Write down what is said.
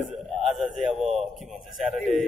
आज चाहिँ अब के भन्छ, स्याटरडे।